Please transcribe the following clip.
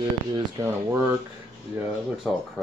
It is gonna work. Yeah, it looks all crap.